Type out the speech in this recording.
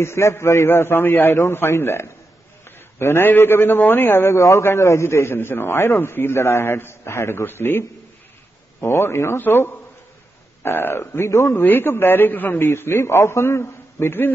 Slept very well. Swamiji, I don't find that. When I wake up in the morning, I wake up with all kinds of agitations, I don't feel that I had had a good sleep. Or, so we don't wake up directly from deep sleep. Often between